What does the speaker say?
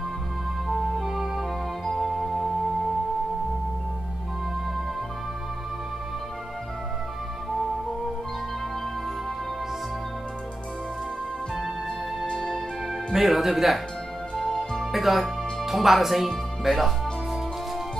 没有了，对不对？那个铜钹的声音没了。